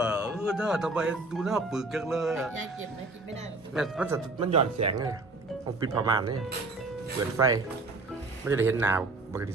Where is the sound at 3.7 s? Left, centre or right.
Centre.